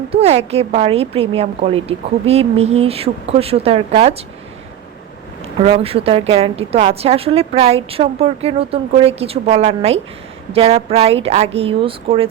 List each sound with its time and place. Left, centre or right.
0.1 s a woman's voice: right
5.6 s a woman's voice: right